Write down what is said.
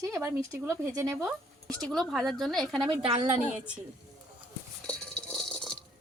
এবার মিষ্টিগুলো ভেজে নেব। মিষ্টিগুলো ভাজার জন্য এখানে আমি ডালনা নিয়েছি।